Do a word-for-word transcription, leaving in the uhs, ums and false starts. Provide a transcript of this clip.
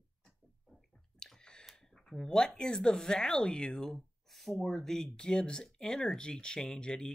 What is the value for the Gibbs energy change at E?